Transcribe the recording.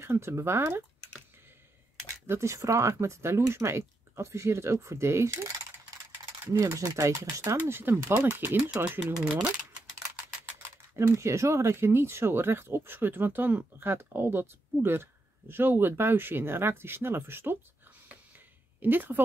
Te bewaren. Dat is vooral eigenlijk met de Dalouge, maar ik adviseer het ook voor deze. Nu hebben ze een tijdje gestaan. Er zit een balletje in, zoals jullie horen. En dan moet je zorgen dat je niet zo rechtop schudt, want dan gaat al dat poeder zo het buisje in en raakt die sneller verstopt. In dit geval